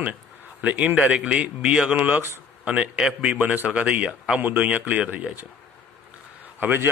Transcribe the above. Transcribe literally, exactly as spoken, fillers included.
ને એટલે ઇનડાયરેક્ટલી બી આગળનું લક્ષ અને એફ બી બંને સરખા થઈ ગયા. આ મુદ્દો અહીંયા ક્લિયર થઈ જાય છે. હવે જે.